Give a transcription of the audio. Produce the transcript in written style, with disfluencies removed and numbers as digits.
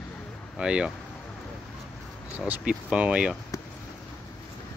Aí, ó. Só os pipão aí, ó.